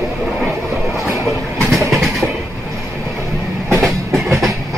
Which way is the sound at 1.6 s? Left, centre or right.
Centre.